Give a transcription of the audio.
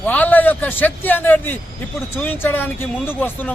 వాళ్ళ యొక్క శక్తి అనేది ఇప్పుడు చూపించడానికి ముందుకు వస్తున్నాం.